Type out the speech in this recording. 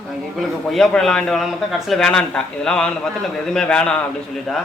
இவளுக்கு கொய்யாப்பழம்லாம் வாங்கிட்டு வரலாம் பார்த்தா கடைசியில் வேணான்ட்டா. இதெல்லாம் வாங்கினதை பார்த்து எனக்கு எதுவுமே வேணாம் அப்படின்னு சொல்லிட்டா.